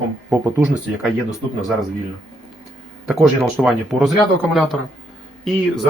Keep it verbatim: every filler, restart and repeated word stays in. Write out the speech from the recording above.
По потужності, яка є доступна зараз вільно. Також є налаштування по розряду акумулятора і за.